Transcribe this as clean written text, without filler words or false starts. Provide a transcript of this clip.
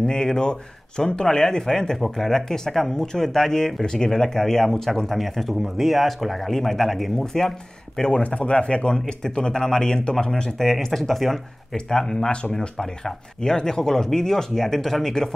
Negro, son tonalidades diferentes porque la verdad es que sacan mucho detalle, pero sí que es verdad que había mucha contaminación estos últimos días con la calima y tal aquí en Murcia, pero bueno, esta fotografía con este tono tan amarillento, más o menos en esta situación está más o menos pareja. Y ahora os dejo con los vídeos y atentos al micrófono.